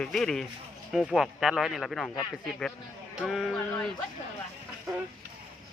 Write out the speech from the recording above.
ดีดีหมู่พวกจัดร้อยนี่แหละพี่น้องครับไปซีดเบ็ด